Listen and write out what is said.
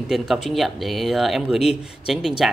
Tiền cọc trách nhiệm để em gửi đi, tránh tình trạng.